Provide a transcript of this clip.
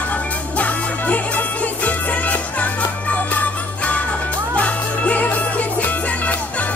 И восхитительных штанов, и восхитительных штанов.